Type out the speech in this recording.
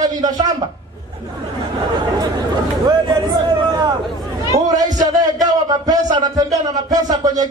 Ina shamba. Huyu rais anayegawa mapesa anatembea na mapesa kwenye.